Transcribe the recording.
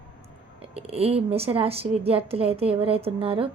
ఈ మేషరాశి విద్యార్థులు అయితే ఎవరైతే ఉన్నారో.